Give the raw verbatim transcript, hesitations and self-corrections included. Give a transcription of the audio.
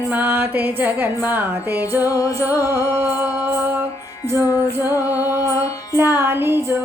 ಮಾತೆ ಜಗನ್ಮಾತೆ ಜೋ ಜೋ ಜೋ ಜೋ ಲಾಲಿ ಜೋ.